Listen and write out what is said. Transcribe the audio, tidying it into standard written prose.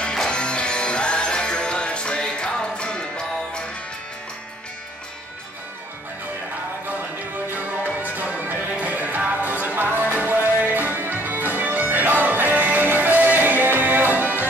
Right after lunch, they called from the bar. I know you how gonna do on your own, stubborn pig, and I losing mine away. And all the pain you feel.